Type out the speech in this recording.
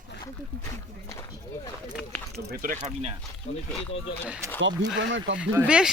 ভেতরে খাবি না। Top view point, top view. বেশ।